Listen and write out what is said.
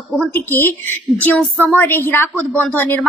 କୁହନ୍ତି କି ଯେଉଁ ସମୟରେ ହୀରାକୁଦ ବନ୍ଧ ନିର୍ମାଣ।